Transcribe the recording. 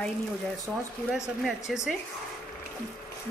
नहीं हो जाए। सॉस पूरा सब में अच्छे से।